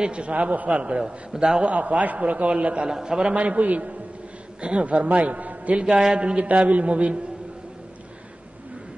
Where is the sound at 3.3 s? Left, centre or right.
Right.